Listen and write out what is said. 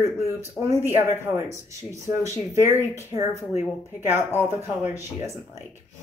Froot Loops, only the other colors. So she very carefully will pick out all the colors she doesn't like.